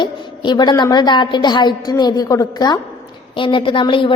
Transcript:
ഇവിടെ നമ്മൾ ഡാട്ടിന്റെ ഹൈറ്റ് എഴുതി കൊടുക്കുക. എന്നിട്ട് നമ്മൾ ഇവിടെ